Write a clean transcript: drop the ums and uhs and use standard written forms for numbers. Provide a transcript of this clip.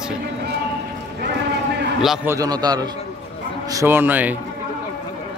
লাখো জনতার সমন্বয়ে।